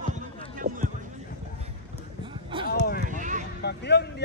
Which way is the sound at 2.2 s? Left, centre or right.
Centre.